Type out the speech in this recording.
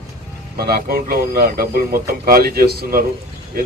మన అకౌంట్లో ఉన్న డబ్బులు మొత్తం ఖాళీ చేస్తున్నారు.